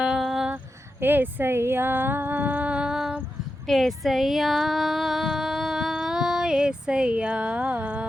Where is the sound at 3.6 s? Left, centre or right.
Centre; by 8.1 s right.